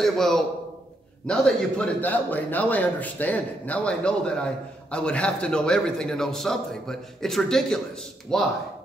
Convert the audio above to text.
Well, now that you put it that way, now I understand it. Now I know that I would have to know everything to know something, but it's ridiculous. Why?